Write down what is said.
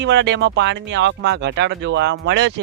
દાંતીવાડા ડેમમાં પાણીની આવકમાં ઘટાડો જોવા મળ્યો છે.